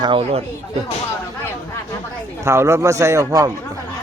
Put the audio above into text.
เอารถ ถ้าเอารถมาใส่เอาพร้อม